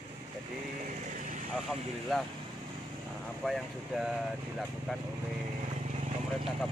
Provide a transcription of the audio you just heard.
Jadi alhamdulillah apa yang sudah dilakukan oleh pemerintah.